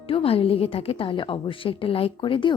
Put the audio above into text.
একটু ভালো লেগে থাকে তাহলে অবশ্যই একটা লাইক করে দিও।